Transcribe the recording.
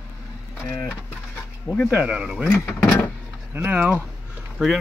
And we'll get that out of the way. And now we're getting